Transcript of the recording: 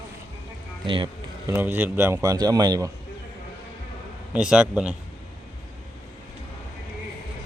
นี่ครับเพิ่นว่าไปเฮ็ดด้ามขวานสิเอาใหม่นี่บ่ ไม่ซักบ่นี่